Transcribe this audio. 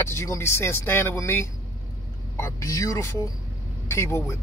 That you're going to be seeing standing with me are beautiful people with